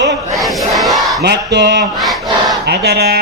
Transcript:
ಮತ್ತು ಅದರ.